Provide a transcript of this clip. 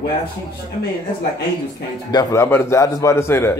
Well, I mean, that's like angels came to me. Definitely. I just about to say that.